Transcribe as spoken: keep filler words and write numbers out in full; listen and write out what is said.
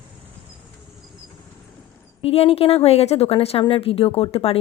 বিরিয়ানি কেনা হয়ে গেছে, দোকানের সামনে আর ভিডিও করতে পারি।